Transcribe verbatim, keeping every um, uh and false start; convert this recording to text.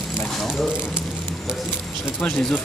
D'accord. Chaque fois, je les offre.